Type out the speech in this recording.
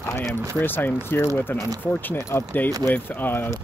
I am Chris. I am here with an unfortunate update with